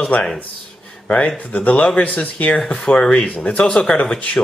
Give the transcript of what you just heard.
Lines, right? The Lovers is here for a reason. It's also a card of a choice.